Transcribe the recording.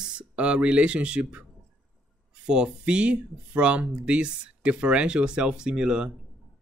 A relationship for phi from this differential self-similar.